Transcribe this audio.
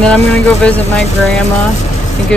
Then I'm gonna go visit my grandma and get